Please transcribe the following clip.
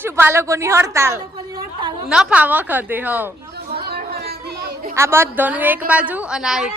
પશુપાલકોની હડતાલ નફા વખતે. હો, આ બધાનું એક બાજુ અને આ એક.